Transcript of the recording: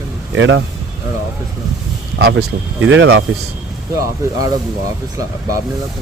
ఏడా? ఆడ ఆఫీస్లో. ఆఫీస్లో ఇదే కదా ఆఫీస్. ఆఫీస్ ఆడ ఆఫీస్లో బాబుని.